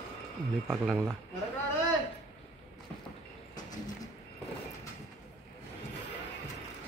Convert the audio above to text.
அப்படியே பார்க்கலாங்களா?